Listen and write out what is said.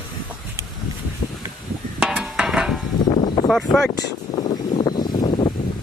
Perfect.